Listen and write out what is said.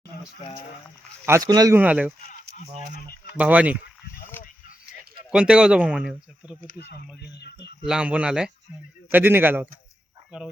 आज कुणाला घेऊन आलाय? भवानी. कोणत्या गावचा भवानी? छत्रपती संभाजीनगर. लांबून आलाय. कधी निघाला होता? परवा.